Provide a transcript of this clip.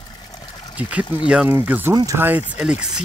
Die kippen ihren Gesundheitselixier.